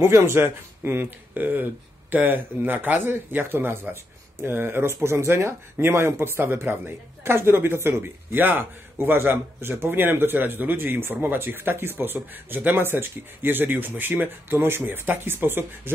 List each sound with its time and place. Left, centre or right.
0.0 s speech: right